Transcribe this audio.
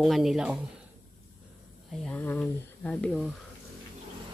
Bunga nila, oh. Ayan. Grabe, oh.